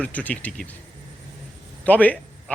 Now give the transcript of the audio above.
চরিত্র টিকটিকির। তবে।